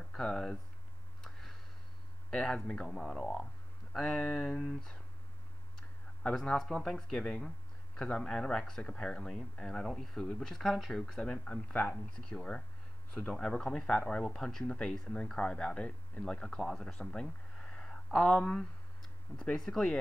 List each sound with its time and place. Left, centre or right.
0.1 s speech: centre
1.2 s a sound: centre
2.3 s speech: centre
6.3 s speech: centre
15.5 s speech: left